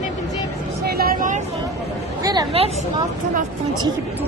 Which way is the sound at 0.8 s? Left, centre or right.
Right.